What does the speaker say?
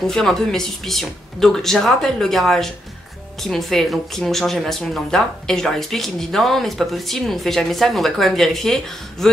Confirme un peu mes suspicions. Donc je rappelle le garage qui m'ont fait, donc qui m'ont changé ma sonde lambda, et je leur explique, ils me disent non mais c'est pas possible, nous on fait jamais ça, mais on va quand même vérifier.